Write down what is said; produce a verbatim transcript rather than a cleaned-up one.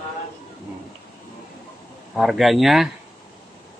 Hmm. Harganya.